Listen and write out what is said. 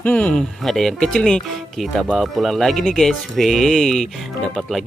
Ada yang kecil nih. Kita bawa pulang lagi nih guys. Wih, dapat lagi.